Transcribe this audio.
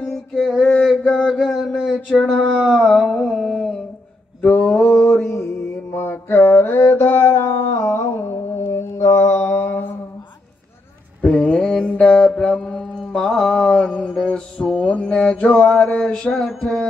के गगन चढ़ाऊं, डोरी मकर धराऊंगा। पिंड ब्रह्मांड शून्य जो 68।